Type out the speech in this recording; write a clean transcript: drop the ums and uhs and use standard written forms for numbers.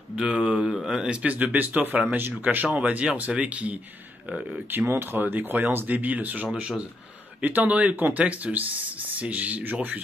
Un espèce de best-of à la magie du Lukasha, on va dire, vous savez, qui montre des croyances débiles, ce genre de choses. Étant donné le contexte, je refuse.